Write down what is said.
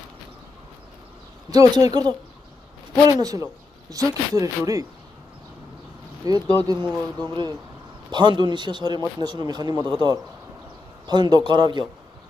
Džava čaj karta. Pale našela. Zaki tere čori. E dade mu domre. Phando nisija sare mat našeno mehani Madagaskar. Phando karavja.